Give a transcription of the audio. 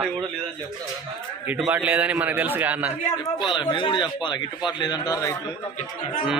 కూడా లేదని చెప్తారు. గిట్టుబాటు లేదని మనకు తెలుసుగా అన్న. చెప్పాలి, మేము కూడా చెప్పాలి, గిట్టుబాటు లేదంటారు రైతులు.